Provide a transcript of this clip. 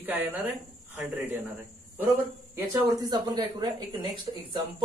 काय येणार आहे? 100 येणार आहे, बरोबर? याच्यावरतीच आपण काय करूया, एक नेक्स्ट एक्झाम्पल.